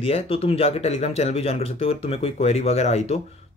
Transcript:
दिया है, तो तुम जाके टेलीग्राम चैनल भी ज्वाइन कर सकते हो अगर तुम्हें कोई क्वेरी वगैरह आई तो।